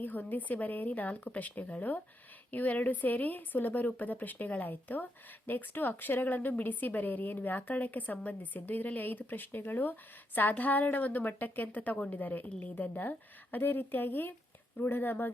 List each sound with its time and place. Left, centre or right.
0.0 s a woman's voice: left